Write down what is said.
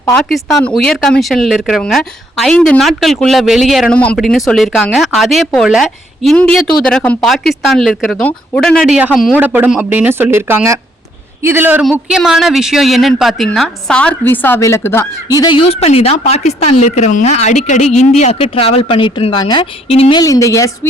பாகிஸ்தான் உயர் கமிஷனில் இருக்கிறவங்க 5 நாட்களுக்குள்ள வெளியேறணும் அப்படின்னு சொல்லியிருக்காங்க. அதே போல இந்திய தூதரகம் பாகிஸ்தானில் இருக்கிறதும் உடனடியாக மூடப்படும் அப்படின்னு சொல்லியிருக்காங்க. இதில் ஒரு முக்கியமான விஷயம் என்னன்னு பார்த்தீங்கன்னா, சார்க் விசா விலக்கு தான். இதை யூஸ் பண்ணி தான் பாகிஸ்தானில் இருக்கிறவங்க அடிக்கடி இந்தியாவுக்கு டிராவல் பண்ணிட்டு இருந்தாங்க. இனிமேல் இந்த SV.